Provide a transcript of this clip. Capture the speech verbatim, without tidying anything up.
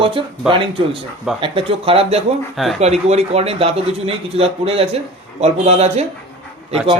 বছর রানিং চলছে। বাহ। একটা চোখ খারাপ দেখো, হ্যাঁ। চোখটা রিকভারি করেনি, দাঁতও কিছু নেই, কিছু দাঁত পড়ে গেছে, অল্প দাঁত আছে। এই। আচ্ছা।